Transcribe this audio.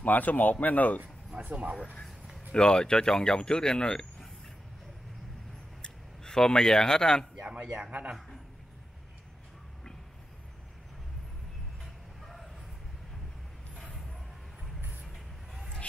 Mã số 1 mấy anh ơi. Mã số 1 rồi. Rồi cho tròn vòng trước đi anh ơi. Phôi mai vàng hết anh. Dạ mai vàng hết anh.